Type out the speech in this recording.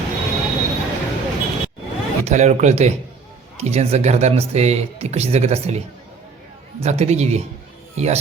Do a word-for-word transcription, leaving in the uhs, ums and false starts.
इथं आल्यावर कळतंय की ज्यांचं घरदार नसते ते कशी जगत असतील, जगते ते किती ही.